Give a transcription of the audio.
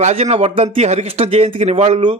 రాజన్న వర్ధంతి, హరికృష్ణ జయంతికి నివాళులు.